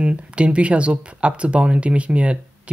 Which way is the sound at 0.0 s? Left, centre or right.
Right.